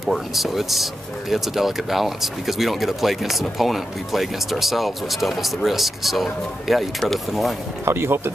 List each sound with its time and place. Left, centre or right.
0.0 s speech: centre
7.8 s speech: right